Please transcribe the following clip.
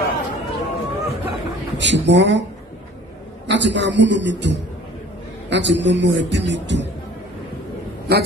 Ṣùgbọ́n láti máa múnú mi dùn, láti múnú ẹbí mi dùn.